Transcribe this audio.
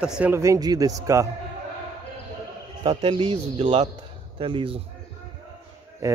Tá sendo vendido esse carro. Tá até liso de lata, até liso.